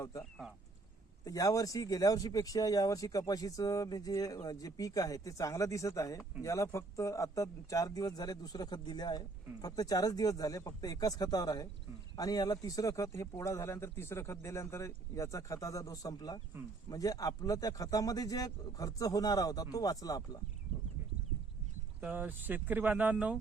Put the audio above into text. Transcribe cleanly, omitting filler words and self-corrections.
होता. तर यावर्षी गेल्या वर्षीपेक्षा यावर्षी कपाशीचं म्हणजे जे पीक आहे ते चांगलं दिसत आहे. याला फक्त आता 4 दिवस झाले दुसरं खत दिले आहे. फक्त 4च दिवस झाले, फक्त एकाच खतावर आहे. आणि याला तिसरं खत, हे पोळा झाल्यानंतर तिसरं खत दिल्यानंतर याचा खताचा डोस संपला. म्हणजे आपलं त्या खतामध्ये जे खर्च होणार होता तो वाचला आपला. ओके. तर शेतकरी बांधवांनो.